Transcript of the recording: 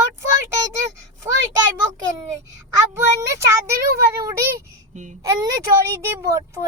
ফলটাইতে ফলটাইব কেনে আব্বু এনে চাঁদের উপরে উঠি এনে জড়ি দি বোট।